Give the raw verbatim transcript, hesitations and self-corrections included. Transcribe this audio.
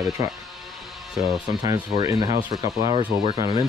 The truck. So sometimes if we're in the house for a couple hours, we'll work on an